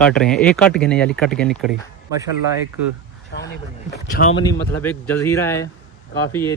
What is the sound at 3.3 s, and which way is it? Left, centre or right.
Speech, left.